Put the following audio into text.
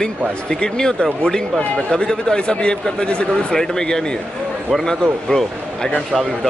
Boarding pass, ticket नहीं होता है, बोर्डिंग पास होता है। कभी कभी तो ऐसा बिहेव करता है जैसे कभी फ्लाइट में गया नहीं है, वरना तो bro I can travel.